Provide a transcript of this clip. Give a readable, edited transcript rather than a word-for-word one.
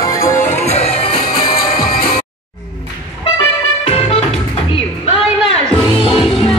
E vai na ginga!